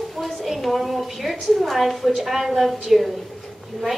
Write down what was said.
Was a normal Puritan life which I love dearly. You might